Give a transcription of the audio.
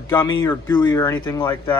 Gummy or gooey or anything like that.